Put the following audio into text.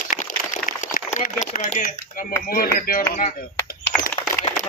ಉಪಾಧ್ಯಕ್ಷರಾಗಿ ನಮ್ಮ ಮೋಹನ್ ರೆಡ್ಡಿ ಅವರನ್ನ ಆಯ್ಕೆ.